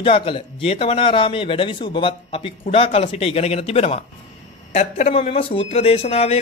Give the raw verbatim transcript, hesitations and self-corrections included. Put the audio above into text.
පූජා කළ ජේතවනාරාමයේ වැඩවිසූ බවත් අපි කුඩා කල සිට ඉගෙනගෙන තිබෙනවා. ඇත්තටම මෙම සූත්‍ර දේශනාවේ.